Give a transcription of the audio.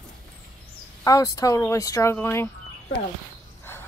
I was totally struggling. Bro.